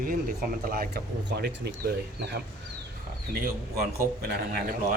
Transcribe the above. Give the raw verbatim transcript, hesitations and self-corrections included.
หรือความอันตรายกับอุปกรณ์อิเล็กทรอนิกส์เลยนะครับ อันนี้อุปกรณ์ครบเวลาทำงานเรียบร้อย